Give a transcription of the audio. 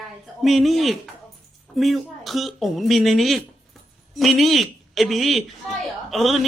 มีนี่อีก มีคือโอ้มีในนี้อีก มีนี่อีกไอบี ใช่เหรอ เออ